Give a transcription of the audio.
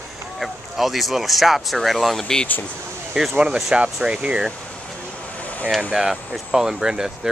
All these little shops are right along the beach, and here's one of the shops right here. And there's Paul and Brenda.